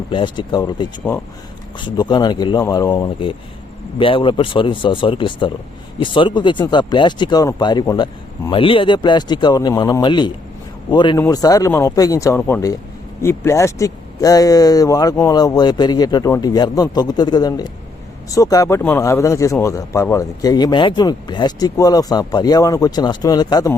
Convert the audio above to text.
Plastic cover తెచ్చుకో, దుకాణానికి వెళ్ళాం, మరి మనకి బ్యాగులో పెట్టి సరుకులు ఇస్తారు. ఈ సరుకులు తెచ్చిన తర్వాత ప్లాస్టిక్ కవర్ని పారేయకుండా మళ్ళీ అదే ప్లాస్టిక్ కవర్ని మనం మళ్ళీ ఓ 2-3 సార్లు మనం ఉపయోగించామనుకోండి, ఈ ప్లాస్టిక్ వాడకం వల్ల పెరిగేటటువంటి వ్యర్థం తగ్గుతుంది కదండి. సో కాబట్టి మనం ఆ విధంగా చేసిన పర్వాలేదు. ఈ మ్యాక్సిమం ప్లాస్టిక్ వల్ల పర్యావరణానికి వచ్చే నష్టం లేదు కాదు.